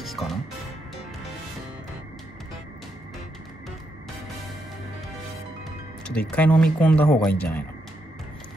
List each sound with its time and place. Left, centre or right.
0.0 s music: centre
6.1 s speech: centre